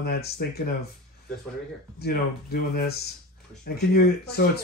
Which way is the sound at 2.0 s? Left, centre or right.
Left.